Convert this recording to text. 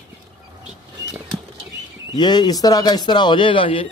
ये इस तरह का इस तरह हो जाएगा। ये।